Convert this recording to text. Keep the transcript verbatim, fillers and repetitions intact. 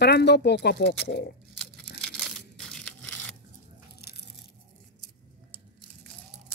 Preparando poco a poco.